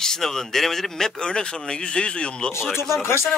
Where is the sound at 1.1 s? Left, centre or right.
Left.